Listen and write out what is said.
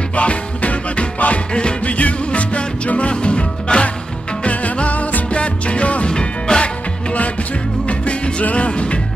If you scratch my back, then I'll scratch your back like two peas in a.